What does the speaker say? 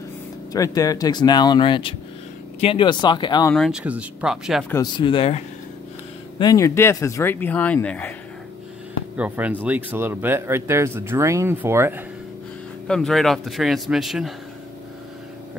It's right there. It takes an Allen wrench. You can't do a socket Allen wrench because the prop shaft goes through there. Then your diff is right behind there. Girlfriend's leaks a little bit. Right there's the drain for it. Comes right off the transmission.